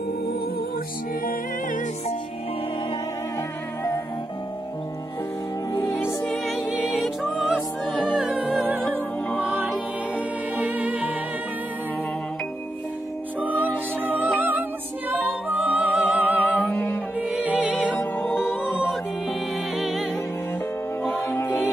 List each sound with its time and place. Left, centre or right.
5.9 s music: left
6.2 s music: centre
10.1 s music: right
13.4 s music: right
16.3 s music: centre
17.3 s music: centre
17.9 s music: left
19.8 s music: centre
21.0 s music: left